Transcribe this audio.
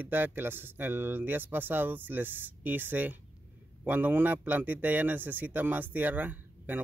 Que el días pasados les hice cuando una plantita ya necesita más tierra. Bueno,